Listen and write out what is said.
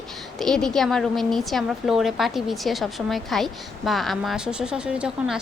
তো এদিকে আমার রুমের নিচে আমরা ফ্লোরে পাটি বিছিয়ে সবসময় খাই, বা আমার শ্বশুর শাশুড়ি যখন